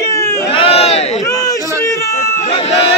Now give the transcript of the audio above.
Jai Shriram.